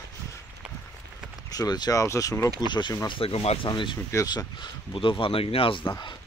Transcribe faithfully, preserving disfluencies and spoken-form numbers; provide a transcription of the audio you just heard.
Przyleciała w zeszłym roku, już osiemnastego marca mieliśmy pierwsze budowane gniazda.